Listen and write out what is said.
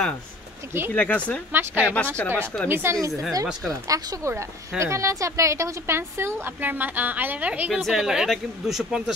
কি লেখা আছে? Mascara, mascara, mascara, miss and মিসেসের mascara 100 গোড়া। এখানে আছে আপনার, এটা হচ্ছে পেন্সিল, আপনার আইলাইনার, এগুলো কত করে? এটা কিন্তু 250।